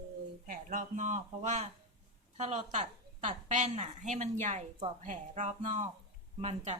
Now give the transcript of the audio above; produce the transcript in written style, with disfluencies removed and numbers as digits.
แผลรอบนอก เพราะว่า ถ้าเราตัดแป้นอะให้มันใหญ่กว่าแผลรอบนอก มันจะ